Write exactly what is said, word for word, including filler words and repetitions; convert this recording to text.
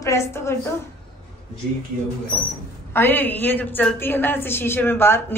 Press तो कर दो। जी किया हुआ है। अरे ये जब चलती है ना ऐसे शीशे में बाहर।